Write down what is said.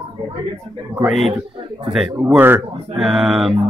grade, to say, were.